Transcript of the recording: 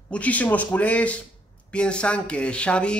Muchísimos culés piensan que Xavi